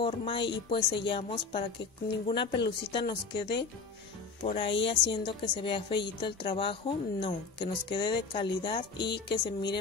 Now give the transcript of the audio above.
Forma y pues sellamos para que ninguna pelucita nos quede por ahí haciendo que se vea feíto el trabajo, no, que nos quede de calidad y que se mire.